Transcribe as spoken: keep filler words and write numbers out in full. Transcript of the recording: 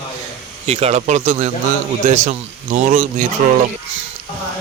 ഈ കടപ്പുറത്ത് നിന്ന് ഉദ്ദേശം നൂറ് മീറ്ററോളം.